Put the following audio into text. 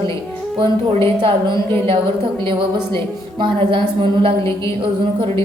पण थोडे चालून गेल्यावर थकले व बसले. महाराजांस म्हणू लागले की अजून खर्डीत.